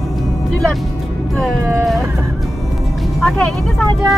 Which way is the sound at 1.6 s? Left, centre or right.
Centre.